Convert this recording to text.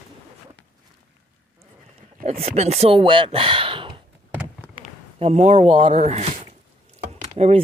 It's been so wet. Got more water. Everything.